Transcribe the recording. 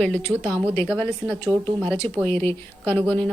వెళ్ళుచు తాము దిగవలసిన చోటు మరచిపోయిరి. కనుగొనిన.